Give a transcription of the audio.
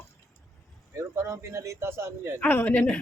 Meron pa naman pinalita sa ano yan. Ah, ano na.